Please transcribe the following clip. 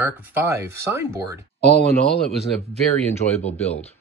Mark V signboard. All in all, it was a very enjoyable build.